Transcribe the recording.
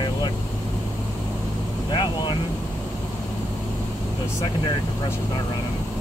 Look, that one, the secondary compressor's not running.